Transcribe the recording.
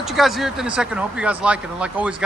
You guys hear it in a second. Hope you guys like it. And like always,